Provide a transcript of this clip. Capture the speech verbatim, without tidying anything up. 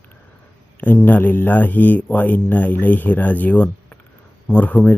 ইন্না লিল্লাহি ওয়া ইন্না ইলাইহি রাজিউন। মরহুমের।